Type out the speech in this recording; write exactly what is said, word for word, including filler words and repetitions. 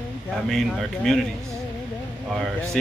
I mean our communities, our cities.